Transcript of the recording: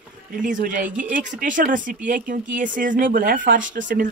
Release हो जाएगी। एक स्पेशल रेसिपी है क्योंकि ये सीजनेबल है, फॉरेस्ट से मिलता।